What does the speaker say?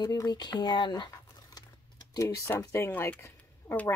Maybe we can do something like around.